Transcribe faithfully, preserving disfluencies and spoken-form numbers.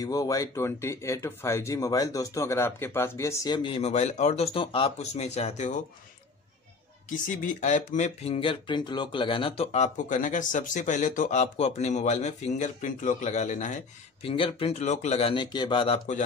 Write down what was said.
Vivo Y twenty eight five G mobile. दोस्तों अगर आपके पास भी है सेम यही मोबाइल और दोस्तों आप उसमें चाहते हो किसी भी ऐप में फिंगरप्रिंट लॉक लगाना, तो आपको करना क्या, सबसे पहले तो आपको अपने मोबाइल में फिंगरप्रिंट लॉक लगा लेना है। फिंगरप्रिंट लॉक लगाने के बाद आपको।